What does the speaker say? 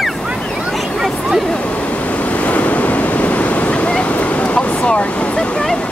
Oh, sorry. It's okay.